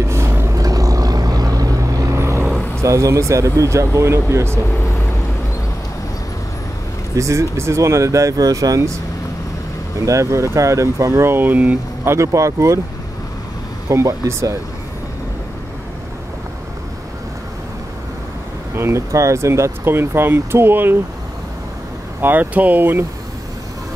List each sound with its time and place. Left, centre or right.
0.0 s vehicle: right
0.6 s vehicle: right
2.1 s vehicle: right
2.8 s speech: right
7.2 s speech: right
9.9 s speech: right
12.0 s speech: right
13.8 s speech: right
18.8 s speech: right
22.2 s speech: right